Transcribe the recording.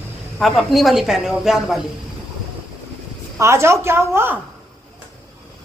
आप अपनी वाली पहने हो, अव्यान वाली। आ जाओ, क्या हुआ?